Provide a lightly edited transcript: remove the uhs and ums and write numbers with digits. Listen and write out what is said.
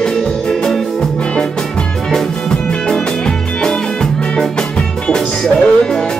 Ukishaona.